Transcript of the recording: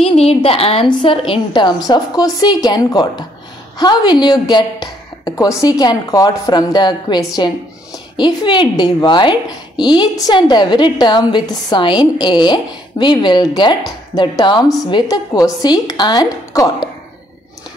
We need the answer in terms of cosec and cot. How will you get cosec and cot from the question? If we divide each and every term with sin A, we will get the terms with cosec and cot.